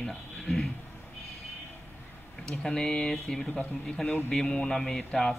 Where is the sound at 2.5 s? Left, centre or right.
Centre.